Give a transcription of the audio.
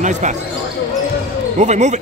Nice pass. Move it, move it.